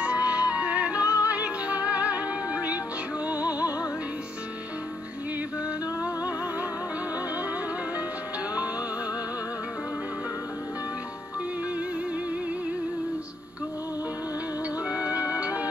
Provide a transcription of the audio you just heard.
Then I can rejoice even after he's gone.